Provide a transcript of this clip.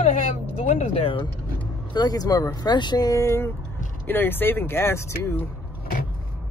To have the windows down. I feel like it's more refreshing. You know, you're saving gas too.